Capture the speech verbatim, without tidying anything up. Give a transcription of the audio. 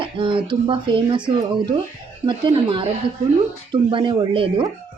ತುಂಬ ಫೇಮಸ್ಸು ಹೌದು, ಮತ್ತು ನಮ್ಮ ಆರೋಗ್ಯಕ್ಕೂ ತುಂಬಾ ಒಳ್ಳೆಯದು.